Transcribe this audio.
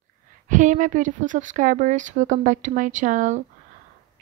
Hey my beautiful subscribers, welcome back to my channel.